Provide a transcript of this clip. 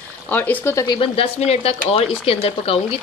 और इसको तकरीबन 10 मिनट तक और इसके अंदर पकाऊंगी।